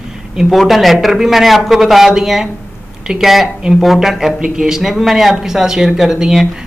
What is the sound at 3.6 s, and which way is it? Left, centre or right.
Speech, centre.